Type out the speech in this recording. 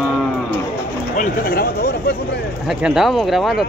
Bueno, ¿qué están grabando ahora, pues, hombre? Aquí andamos grabando.